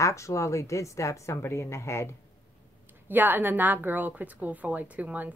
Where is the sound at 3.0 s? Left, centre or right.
Right.